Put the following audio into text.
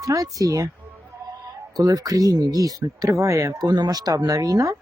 Адміністрації, коли в країні дійсно триває повномасштабна війна.